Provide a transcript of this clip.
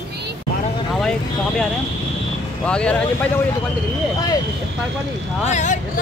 हाँ भाई कहाँ पे आ रहे हैं? आ गया राजीव भाई, देखो ये दुकान दिख रही है इस पार्क वाली। हाँ।